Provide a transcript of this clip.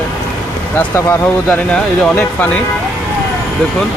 রাস্তা পার হবো জানি না। এই যে অনেক পানি দেখুন।